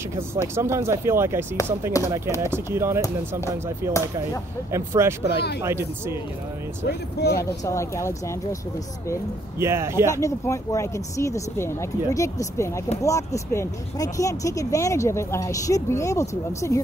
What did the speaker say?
Because like sometimes I feel like I see something and then I can't execute on it, and then sometimes I feel like I am fresh, but I didn't see it. You know what I mean? So, Yeah, that's all like Alexandros with his spin. Yeah. I've gotten to the point where I can see the spin, I can predict the spin, I can block the spin, but I can't take advantage of it, and I should be able to. I'm sitting here.